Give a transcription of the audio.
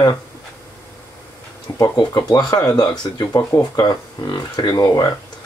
Упаковка плохая, да, кстати, упаковка хреновая.